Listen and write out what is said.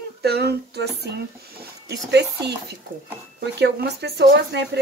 Tanto assim específico, porque algumas pessoas, né,